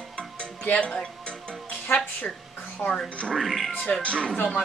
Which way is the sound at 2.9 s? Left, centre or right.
Left.